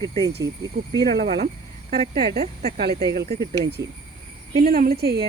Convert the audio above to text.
കിട്ടുകയും ചെയ്യും. ഈ കുപ്പിയിലുള്ള വളം കറക്റ്റായിട്ട് തക്കാളി തൈകൾക്ക് കിട്ടുകയും ചെയ്യും. പിന്നെ നമ്മൾ